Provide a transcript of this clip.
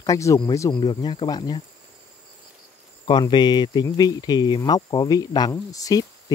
Cách dùng mới dùng được nhé các bạn nhé. Còn về tính vị thì móc có vị đắng, xít.